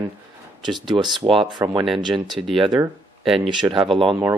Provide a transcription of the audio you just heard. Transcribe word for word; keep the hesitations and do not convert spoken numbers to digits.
Just do a swap from one engine to the other, and you should have a lawnmower.